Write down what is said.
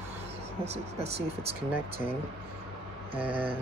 Let's see if it's connecting. And